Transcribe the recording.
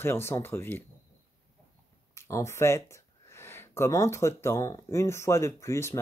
En centre-ville. En fait, comme entre-temps, une fois de plus,